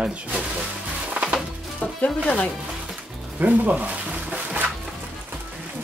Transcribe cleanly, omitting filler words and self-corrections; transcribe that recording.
ないでしょ、どうせ。全部じゃないよ。全部かな。